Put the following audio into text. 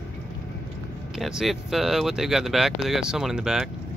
Can't see if what they've got in the back, but they got someone in the back.